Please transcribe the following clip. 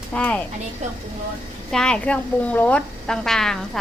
ใช่ อันนี้เครื่องปรุงรส ใช่ เครื่องปรุงรสต่างๆ